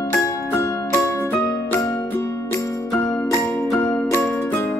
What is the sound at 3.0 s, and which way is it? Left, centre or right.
Music, centre.